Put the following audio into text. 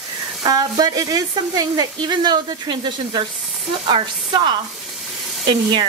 But it is something that even though the transitions are soft in here,